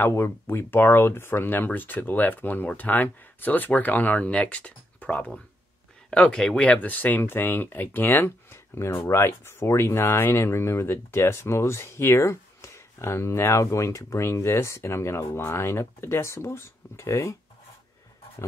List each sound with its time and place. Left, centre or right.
0.1 s speech: left